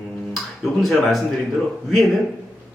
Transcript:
요분 제가 말씀드린 대로 위에는